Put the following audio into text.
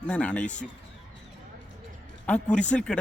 നഗ്നനാണ് യേശു. ആ കുരിശിൽ.